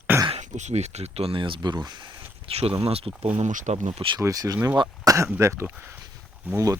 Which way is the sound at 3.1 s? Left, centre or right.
Right.